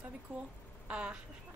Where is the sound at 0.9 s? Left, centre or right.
Centre.